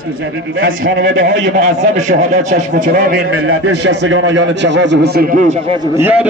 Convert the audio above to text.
از خانواده های معظم شهدا، چشم و چراغ این ملت، دلشستگان آیان چغاز حسین پور یاد.